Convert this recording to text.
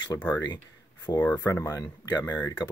Bachelor party for a friend of mine. Got married a couple